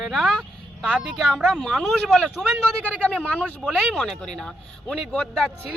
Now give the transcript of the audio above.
না, তাদেরকে আমরা মানুষ বলে, শুভেন্দু অধিকারীকে আমি মানুষ বলেই মনে করি না। উনি গদ্দার ছিলেন।